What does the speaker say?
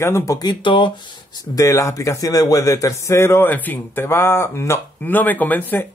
Un poquito de las aplicaciones web de terceros, en fin, te va... No, no me convence.